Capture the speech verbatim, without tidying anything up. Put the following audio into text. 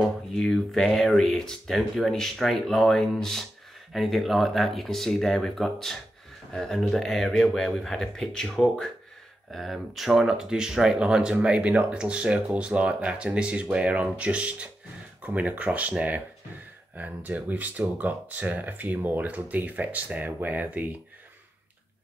You vary it. Don't do any straight lines, anything like that. You can see there we've got uh, another area where we've had a picture hook. Um, try not to do straight lines and maybe not little circles like that. And this is where I'm just coming across now. And uh, we've still got uh, a few more little defects there where the